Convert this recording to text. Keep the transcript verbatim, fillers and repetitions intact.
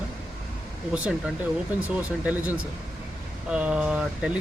OSINT అంటే open source intelligence. Tele.